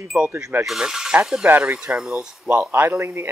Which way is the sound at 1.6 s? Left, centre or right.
Right.